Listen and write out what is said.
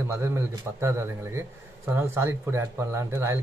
Mother milk பத்தாது அதுங்களுக்கு. So அதனால் solid food add பண்ணலான்ட்டு ராயல்.